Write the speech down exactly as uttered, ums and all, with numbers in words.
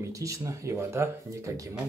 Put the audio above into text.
Герметично, и вода никаким образом.